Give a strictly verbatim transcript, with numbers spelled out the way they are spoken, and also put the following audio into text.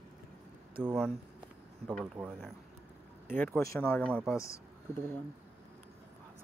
Two one double two आ जाएगा। Eight question आ गया हमारे पास। Two double one.